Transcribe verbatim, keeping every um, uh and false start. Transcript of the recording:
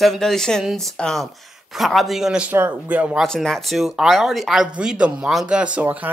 Seven Deadly Sins. Um, probably gonna start watching that too. I already I read the manga, so I kind.